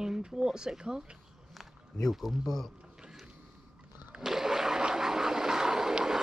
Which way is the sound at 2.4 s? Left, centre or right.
Centre.